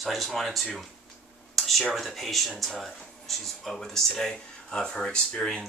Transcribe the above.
So I just wanted to share with the patient, she's with us today, of her experience.